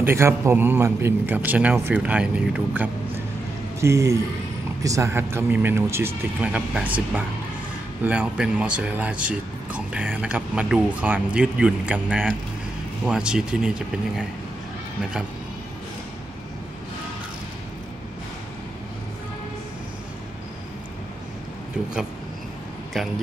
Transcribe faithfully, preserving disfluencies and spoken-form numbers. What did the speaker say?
สวัสดีครับผมมันพินกับ Channel ฟิลไทยใน YouTube ครับ ที่ พิซซ่าฮัทเขามีเมนู cheese stick นะครับ แปดสิบ บาท แล้วเป็นมอสซาเรลล่าชีสของแท้นะครับ มาดูความยืดหยุ่นกันนะฮะ ว่าชีสที่นี่จะเป็นยังไง นะครับ ดูครับ การ